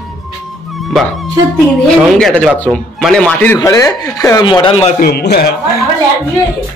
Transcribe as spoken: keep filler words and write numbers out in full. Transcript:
বাহ, সত্যি কিন্তু সঙ্গে অ্যাটাচ বাথরুম, মানে মাটির ঘরে মডার্ন বাথরুম। আবার।